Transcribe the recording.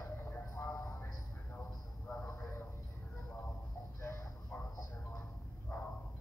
Here tomorrow, we're gonna make some good notes, and Reverend Ray will be here as well to actually perform the ceremony.